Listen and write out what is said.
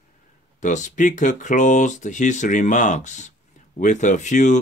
The speaker closed his remarks with a few